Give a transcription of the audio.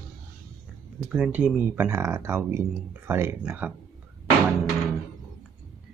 เพื่อนๆที่มีปัญหาเตาอินฟราเรดนะครับ มัน